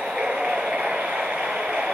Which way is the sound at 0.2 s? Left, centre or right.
Centre.